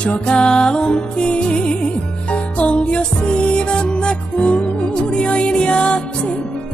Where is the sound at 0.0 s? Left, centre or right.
Left.